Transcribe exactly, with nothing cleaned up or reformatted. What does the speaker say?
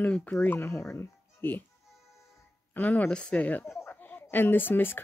Of Greenhorn. I don't know how to say it. And this Miss.